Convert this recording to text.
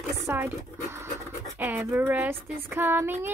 This side. Everest is coming.